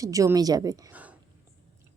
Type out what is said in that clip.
জমে যাবে।